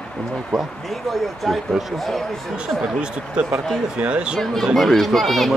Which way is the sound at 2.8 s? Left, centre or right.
Right.